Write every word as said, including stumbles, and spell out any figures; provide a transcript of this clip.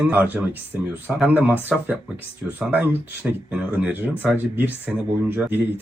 harcamak istemiyorsan hem de masraf yapmak istiyorsan ben yurt dışına gitmeni öneririm. Sadece bir sene boyunca dil eğitimi